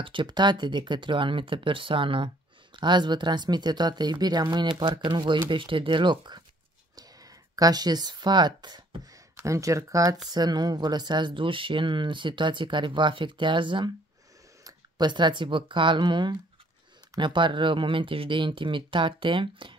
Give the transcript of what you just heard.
Acceptate de către o anumită persoană. Azi vă transmite toată iubirea, mâine parcă nu vă iubește deloc. Ca și sfat, încercați să nu vă lăsați duși în situații care vă afectează. Păstrați-vă calmul. Mi-apar momente și de intimitate.